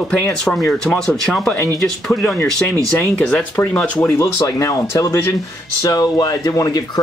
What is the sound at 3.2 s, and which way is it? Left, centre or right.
Speech, centre.